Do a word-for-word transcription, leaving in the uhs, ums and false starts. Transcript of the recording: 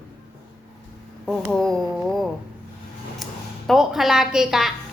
โอ้โห โต๊ะคาราเกกะ